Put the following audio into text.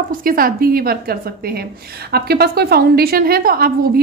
आप उसके साथ भी ये वर्क कर सकते हैं। आपके पास कोई फाउंडेशन है तो आप वो भी